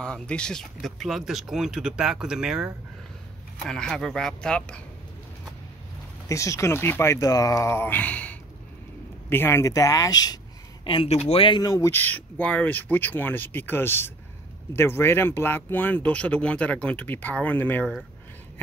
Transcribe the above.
This is the plug that's going to the back of the mirror, and I have it wrapped up. This is going to be by the behind the dash, and the way I know which wire is which one is because the red and black one, those are the ones that are going to be powering the mirror.